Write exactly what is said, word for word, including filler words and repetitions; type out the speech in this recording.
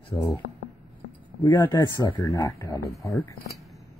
So we got that sucker knocked out of the park.